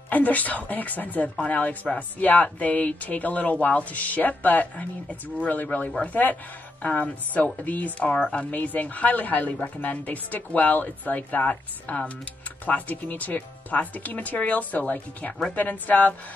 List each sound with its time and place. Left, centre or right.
0.1 s speech: left